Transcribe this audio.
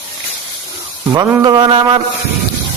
বন্ধুগণ আমার।